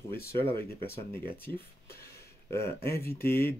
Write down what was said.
Seul avec des personnes négatives, invitez.